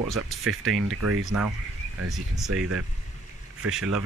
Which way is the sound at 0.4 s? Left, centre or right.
Right.